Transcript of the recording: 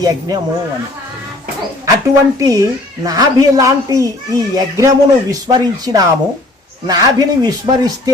యజ్ఞము అని. అటువంటి నాభి లాంటి ఈ యజ్ఞమును విస్మరించినాము. నాభిని విస్మరిస్తే.